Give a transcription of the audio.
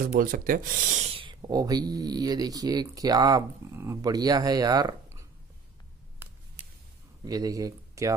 बोल सकते हो। ओ भाई ये देखिए क्या बढ़िया है यार, ये देखिए क्या।